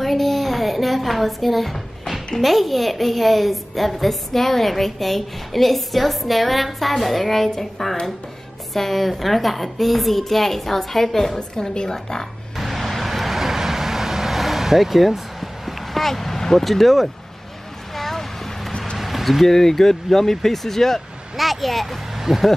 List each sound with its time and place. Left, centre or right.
0.0 s a sound: centre
2.4 s a child's voice: centre
11.3 s a woman's voice: left
12.5 s vehicle: centre
16.6 s a child's voice: centre
17.9 s a sound: centre
18.9 s a sound: centre
19.4 s speech: centre
21.4 s speech: centre